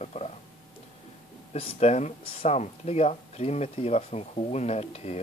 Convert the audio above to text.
På det. Bestäm samtliga primitiva funktioner till.